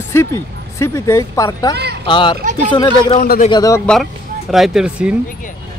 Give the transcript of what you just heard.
সিপিতে এই পার্কটা। আর পিছনে ব্যাকগ্রাউন্ডটা দেখা দাও একবার, রাইতের সিন।